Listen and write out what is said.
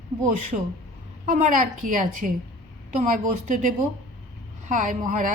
বসো, আমার আর কি আছে, তোমায় বসতে দেব? হায় মহারাজ।